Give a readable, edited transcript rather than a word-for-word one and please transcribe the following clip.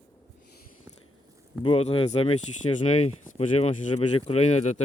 Było trochę zamieci śnieżnej. Spodziewam się, że będzie kolejne, dlatego.